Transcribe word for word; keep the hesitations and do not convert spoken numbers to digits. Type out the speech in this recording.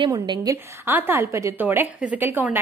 ഉണ്ടെങ്കിൽ ആ താല്പര്യത്തോടെ ഫിസിക്കൽ കോണ്ടാക്ട്.